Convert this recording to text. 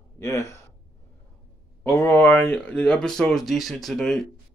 Yeah. Overall, the episode was decent today.